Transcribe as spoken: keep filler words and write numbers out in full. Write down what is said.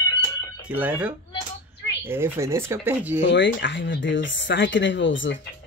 Que level? É, foi nesse que eu perdi, hein? Foi? Ai, meu Deus. Ai, que nervoso.